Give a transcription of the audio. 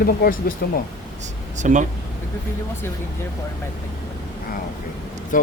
Ano bang course gusto mo? Sa Nagpipili mo civil engineer po or medtech po. Ah, okay. So,